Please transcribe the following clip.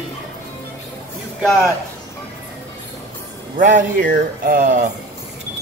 You've got right here.